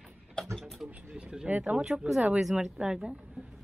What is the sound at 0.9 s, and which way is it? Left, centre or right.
Mechanisms, right.